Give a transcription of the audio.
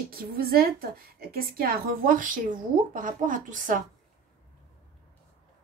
Qui vous êtes, qu'est-ce qu'il y a à revoir chez vous par rapport à tout ça.